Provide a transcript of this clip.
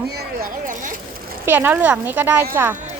เหลืองเหลืองไหม เปลี่ยนเอาเหลืองนี้ก็ได้จ้ะ